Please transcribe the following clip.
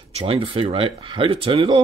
trying to figure out how to turn it on.